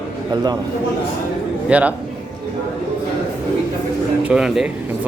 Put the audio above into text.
వెళ్దాం. ఏరా చూడండి.